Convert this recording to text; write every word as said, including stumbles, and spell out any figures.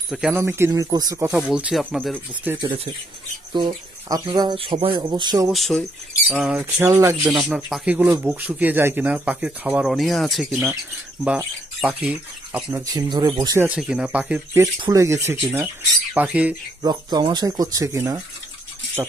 তো কেন আমি কৃমির কোর্সের কথা বলছি আপনাদের বুঝতেই পেরেছে। তো আপনারা সবাই অবশ্যই অবশ্যই খেয়াল রাখবেন আপনার পাখিগুলোর বুক শুকিয়ে যায় কিনা, পাখির খাবার অনীহা আছে কিনা, বা পাখি আপনার ঝিম ধরে বসে আছে কিনা, পাখির পেট ফুলে গেছে কিনা, পাখি রক্ত আমাশয় করছে কিনা। তা।